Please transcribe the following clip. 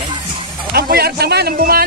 Ang Kuya Art naman, ang bumana.